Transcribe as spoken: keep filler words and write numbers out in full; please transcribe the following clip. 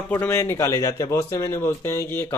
Output में निकाले जाते हैं। बहुत से मैंने बोलते हैं कि ये।